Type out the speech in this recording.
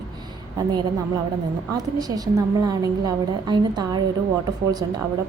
നേരം നമ്മളവിടെ നിന്നു. അതിനുശേഷം നമ്മളാണെങ്കിൽ അവിടെ അതിന് താഴെ ഒരു വാട്ടർഫോൾസ് ഉണ്ട്, അവിടെ.